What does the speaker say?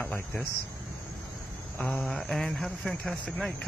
Like this. And have a fantastic night.